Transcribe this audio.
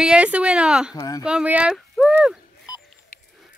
Rio's the winner. Go on, Rio. Woo!